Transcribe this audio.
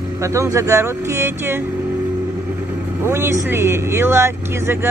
Потом загородки эти унесли, и лавки.